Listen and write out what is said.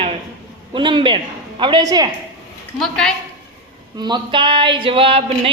આવે. પૂનમબેન, આવડે છે? મકાઈ. મકાઈ જવાબ નહીં.